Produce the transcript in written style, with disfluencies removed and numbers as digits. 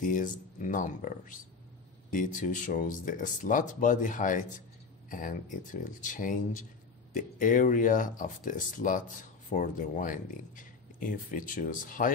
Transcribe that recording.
these numbers. D2 shows the slot body height, and it will change the area of the slot for the winding. If we choose higher